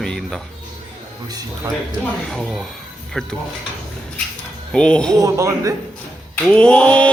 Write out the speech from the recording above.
이긴다. 역시. 어, 팔도. 오. 오, 막았는데? 오.